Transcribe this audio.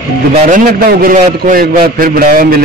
दोबारा नहीं लगता उग्रवाद को एक बार फिर बढ़ावा मिले?